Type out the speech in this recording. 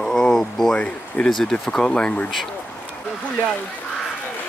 Oh boy, it is a difficult language.